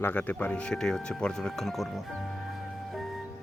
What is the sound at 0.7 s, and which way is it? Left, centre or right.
Speech, centre.